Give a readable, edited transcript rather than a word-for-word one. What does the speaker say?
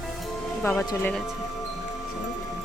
বাবা চলে গেছে।